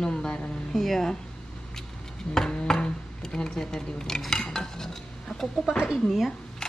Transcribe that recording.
Minum bareng. Iya. Padahal saya tadi udah makan. Aku kok pakai ini ya?